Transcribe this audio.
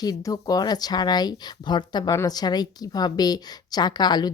সিদ্ধ করা ছাড়াই, ভর্তা বানা ছাড়াই কিভাবে চাকা আলু।